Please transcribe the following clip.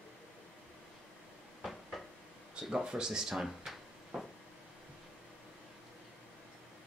What's it got for us this time?